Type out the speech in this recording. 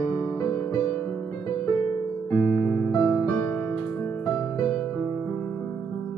(no speech)